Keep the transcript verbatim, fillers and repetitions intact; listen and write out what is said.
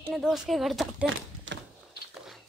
अपने दोस्त के घर जाते हैं।